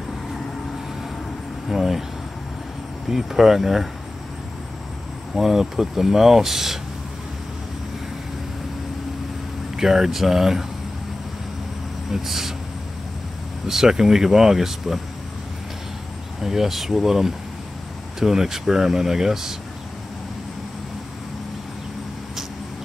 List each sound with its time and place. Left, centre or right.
1.7 s speech: centre
3.1 s speech: centre
5.3 s speech: centre
9.8 s speech: centre
12.1 s speech: centre
13.7 s speech: centre
16.3 s speech: centre